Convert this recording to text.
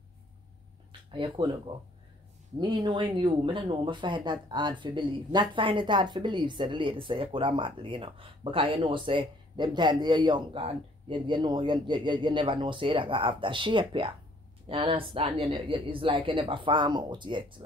And you couldn't go. Me knowing you, I don't know, I find that hard to believe. Not find it hard to believe, said the lady, say you could have model, you know. Because you know, say, them time they're young and you know, you never know, say that have that shape here. You understand? You know, it's like you never farm out yet.